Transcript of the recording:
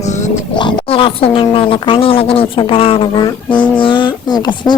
இன்னைக்கு ராசி நண்பர்களே, குழந்தைங்களுக்கு இன்னைக்கு சூப்பராக இருக்கும். நீங்கள் இப்போ சினி.